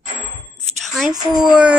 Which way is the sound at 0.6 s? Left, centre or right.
Centre.